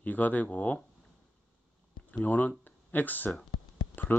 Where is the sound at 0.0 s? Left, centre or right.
Left.